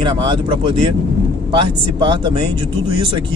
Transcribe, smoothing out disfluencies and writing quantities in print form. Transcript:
Gramado para poder participar também de tudo isso aqui.